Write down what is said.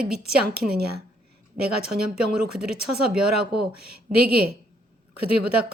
믿지 않겠느냐? 내가 전염병으로 그들을 쳐서 멸하고 네게 그들보다.